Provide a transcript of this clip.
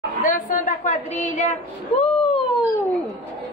Dançando a quadrilha.